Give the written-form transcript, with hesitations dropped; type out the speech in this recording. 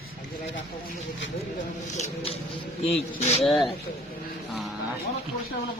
কি?